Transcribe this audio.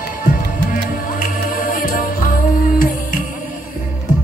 You don't own me.